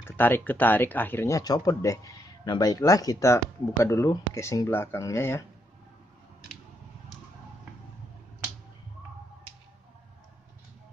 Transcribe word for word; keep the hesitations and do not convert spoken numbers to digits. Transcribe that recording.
Ketarik-ketarik akhirnya copot deh. Nah, baiklah, kita buka dulu casing belakangnya ya.